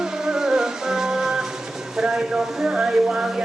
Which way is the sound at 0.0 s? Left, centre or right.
Centre.